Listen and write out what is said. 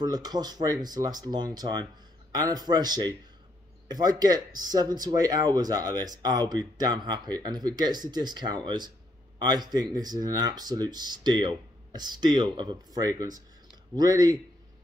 For a Lacoste fragrance to last a long time and a freshie, if I get 7 to 8 hours out of this, I'll be damn happy. And if it gets to discounters, I think this is an absolute steal. A steal of a fragrance. Really.